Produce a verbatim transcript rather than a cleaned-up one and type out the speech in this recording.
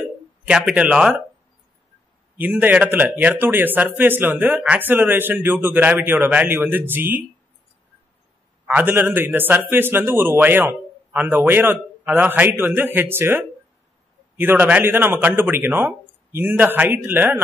Capital R. இந்த இடத்துல எர்த்துடைய சர்ஃபேஸ்ல வந்து acceleration due to கிராவிட்டியோட value வந்து ஜி. அதுல இருந்து இந்த சர்ஃபேஸ்ல இருந்து ஒரு உயரம், அந்த உயரம் அதாவது ஹைட் வந்து ஹெச். இதோட வேல்யூ தான் நம்ம கண்டுபிடிக்கணும். இந்த ஹைட்ல.